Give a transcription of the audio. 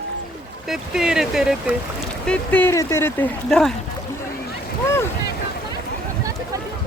Ти-тири-тири-ти. Ти-тири-тири-ти. Давай.